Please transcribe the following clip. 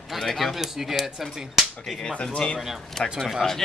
Did I kill? You get 17. Okay, get 17. Right now. Attack for 25.